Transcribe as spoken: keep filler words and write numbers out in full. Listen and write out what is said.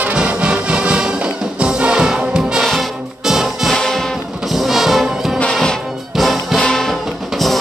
(no speech)